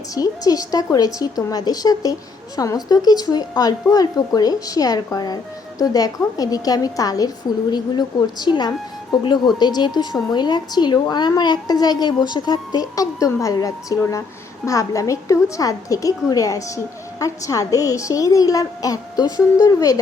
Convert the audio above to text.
চেষ্টা করেছি তোমাদের সাথে সমস্ত কিছুই অল্প অল্প করে শেয়ার করার। তো দেখো, এদিকে আমি তালের ফুলুরিগুলো করছিলাম, ওগুলো হতে যেহেতু সময় লাগছিল আর আমার একটা জায়গায় বসে থাকতে একদম ভালো লাগছিল না, ভাবলাম একটু ছাদ থেকে ঘুরে আসি। আর ছাদে এসেই দেখলাম এত সুন্দর ওয়েদার।